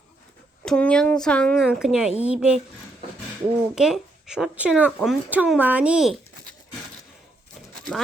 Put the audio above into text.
동영상은 그냥 205개, 쇼츠는 엄청 많이.